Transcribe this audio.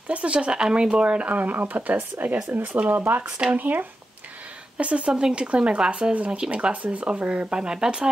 This is just an emery board. I'll put this, I guess, in this little box down here. This is something to clean my glasses, and I keep my glasses over by my bedside.